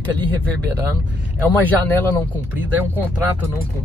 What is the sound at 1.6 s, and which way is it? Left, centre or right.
Speech, centre.